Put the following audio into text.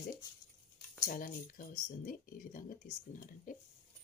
చాలా నీట్గా వస్తుంది. ఈ విధంగా తీసుకున్నారంటే.